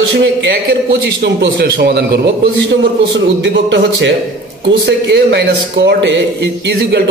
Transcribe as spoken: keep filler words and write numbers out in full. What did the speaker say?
দশমিক একের পঁচিশ নম্বর প্রশ্নের সমাধান করব। পঁচিশ নম্বর প্রশ্নের উদ্দীপকটা হচ্ছে cosec A minus cot A is equal to.